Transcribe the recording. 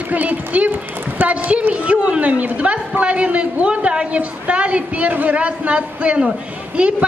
Коллектив совсем юными, в 2,5 года они встали первый раз на сцену. И